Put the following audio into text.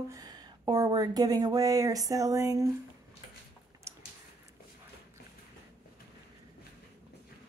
or we're giving away or selling.